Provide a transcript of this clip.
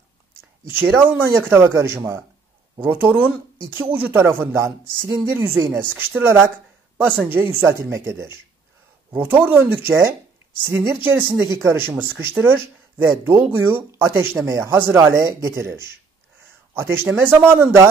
İçeri alınan yakıt hava karışımı rotorun iki ucu tarafından silindir yüzeyine sıkıştırılarak basıncı yükseltilmektedir. Rotor döndükçe silindir içerisindeki karışımı sıkıştırır ve dolguyu ateşlemeye hazır hale getirir. Ateşleme zamanında